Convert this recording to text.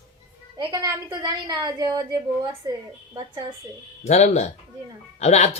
এখানে আমি তো জানি না যে ওর যে বউ আছে, বাচ্চা আছে। জানেন না? জি না। আপনি।